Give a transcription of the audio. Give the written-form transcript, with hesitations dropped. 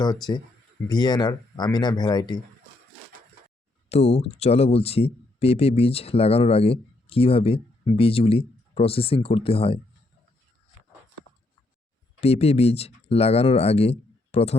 হচ্ছে ভিয়েনার আমিনা ভ্যারাইটি। তো চলো বলছি পেঁপে বীজ লাগানোর আগে কিভাবে বীজগুলি প্রসেসিং করতে হয়। পেঁপে বীজ লাগানোর আগে প্রথম।